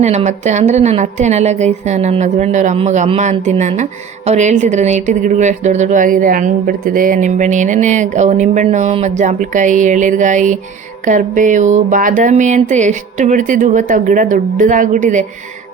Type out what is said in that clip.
ನಮ್ಮ ಅತ್ತೆ ಅಂದರೆ ನನ್ನ ಅತ್ತೆ ಏನಲ್ಲ ಗೈಸ್, ನನ್ನ ಹಸ್ಬೆಂಡ್ ಅವ್ರ ಅಮ್ಮಗೆ ಅಮ್ಮ ಅಂತೀನಿ ನಾನು. ಅವ್ರು ಹೇಳ್ತಿದ್ರು, ಇಟ್ಟಿದ್ದ ಗಿಡಗಳು ಎಷ್ಟು ದೊಡ್ಡ ದೊಡ್ಡವಾಗಿದೆ, ಹಣ್ಣು ಬಿಡ್ತಿದೆ, ನಿಂಬೆಹಣ್ಣು ಏನೇನೇ ಅವು ನಿಂಬೆಹಣ್ಣು ಮತ್ತು ಜಾಂಪ್ಲಕಾಯಿ, ಎಳೀರ್ಗಾಯಿ, ಕರಿಬೇವು, ಬಾದಾಮಿ ಅಂತ ಎಷ್ಟು ಬಿಡ್ತಿದ್ವು ಗೊತ್ತಾ? ಗಿಡ ದೊಡ್ಡದಾಗ್ಬಿಟ್ಟಿದೆ.